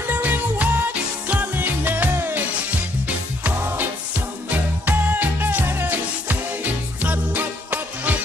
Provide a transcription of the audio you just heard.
Wondering what's coming next. Hot summer, hey, hot, hot, hot, hot.